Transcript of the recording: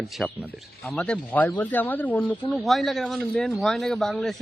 লাগছে আপনাদের? আমাদের ভয় বলতে আমাদের অন্য কোনো ভয় লাগে না, আমাদের মেন ভয় লাগে বাংলাদেশে।